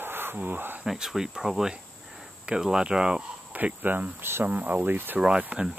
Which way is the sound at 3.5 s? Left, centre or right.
Right.